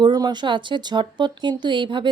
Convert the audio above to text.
গরুর মাংস আছে, ঝটপট কিন্তু এইভাবে।